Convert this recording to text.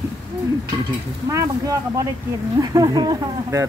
มาบางเทื่อก็บ่ได้กิน แล้ว